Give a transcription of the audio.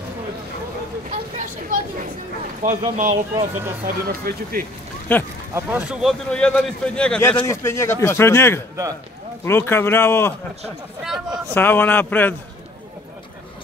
A prošle godine sam Pa za malo prolazio, to sad imaš sreću ti. A prošlu godinu jedan ispred njega. Jedan ispred njega. Ispred njega. Da. Luka, bravo. Bravo. Samo napred.